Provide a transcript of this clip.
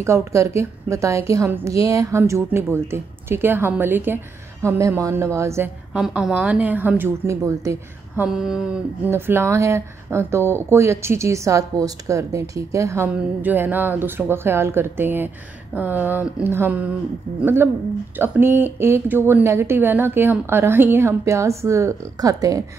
Out करके बताएं कि हम ये हैं, हम झूठ नहीं बोलते, ठीक है, हम मलिक हैं, हम मेहमान नवाज़ हैं, हम अवान हैं, हम झूठ नहीं बोलते, हम फ़लाँ हैं, तो कोई अच्छी चीज़ साथ पोस्ट कर दें, ठीक है, हम जो है ना दूसरों का ख़याल करते हैं, हम मतलब अपनी एक जो वो नेगेटिव है ना कि हम अराई हैं, हम प्याज खाते हैं।